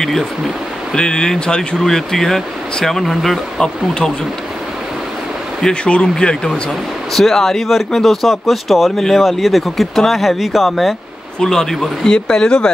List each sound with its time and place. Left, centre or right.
0.9 s speech: centre
5.9 s speech: centre
11.3 s a man's voice: centre
11.7 s speech: centre
12.1 s speech: centre